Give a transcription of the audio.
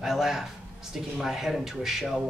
I laugh, sticking my head into a shell.